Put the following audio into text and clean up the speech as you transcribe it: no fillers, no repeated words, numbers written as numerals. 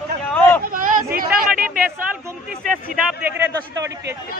सीतामढ़ी मेसाल गुमती से सीधा आप देख रहे हैं the Sitamarhi page.